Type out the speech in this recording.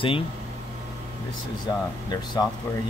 This is their software.